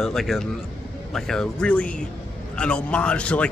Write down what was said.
Like a really an homage to like